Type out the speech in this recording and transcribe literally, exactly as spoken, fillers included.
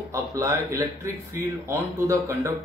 Apply electric field onto the conductor.